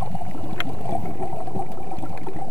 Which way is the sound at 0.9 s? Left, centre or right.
Left.